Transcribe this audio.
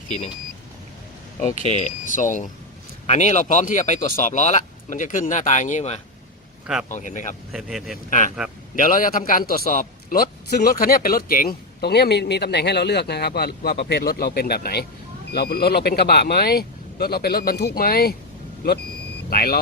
ทีหนึ่งโอเค ส่ง อันนี้เราพร้อมที่จะไปตรวจสอบล้อละ มันจะขึ้นหน้าตาอย่างนี้มา ครับ มองเห็นไหมครับ เห็นเห็นเห็น อ่ะ ครับ เดี๋ยวเราจะทำการตรวจสอบรถ ซึ่งรถคันนี้เป็นรถเก๋ง ตรงนี้มีตำแหน่งให้เราเลือกนะครับ ว่าประเภทรถเราเป็นแบบไหน รถเราเป็นกระบะไหมรถเราเป็นรถบรรทุกไหมรถหลายล้อ